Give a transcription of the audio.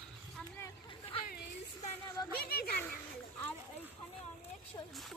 আমরা এখন কটা রিলস বানাবো। আর ওইখানে অনেক।